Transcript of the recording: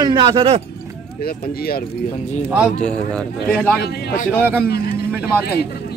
ناصر۔ ایہدا 25,000 روپیہ۔ 25,000 روپے۔ تے لا کے 25 دا منٹ مار کے آئی۔